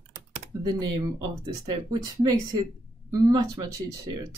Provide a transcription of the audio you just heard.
the name of the step, which makes it much, much easier.